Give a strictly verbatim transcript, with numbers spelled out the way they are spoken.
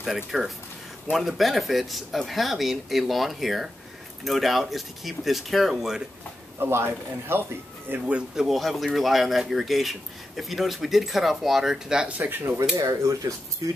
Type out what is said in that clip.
Synthetic turf. One of the benefits of having a lawn here, no doubt, is to keep this carrotwood alive and healthy. It will, it will heavily rely on that irrigation. If you notice, we did cut off water to that section over there. It was just too